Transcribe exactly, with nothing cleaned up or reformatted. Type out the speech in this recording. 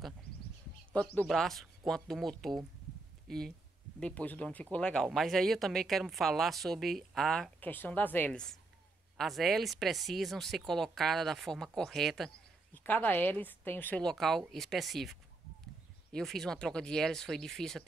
Tanto do braço quanto do motor, e depois o drone ficou legal. Mas aí eu também quero falar sobre a questão das hélices. As hélices precisam ser colocadas da forma correta e cada hélice tem o seu local específico. Eu fiz uma troca de hélices, foi difícil.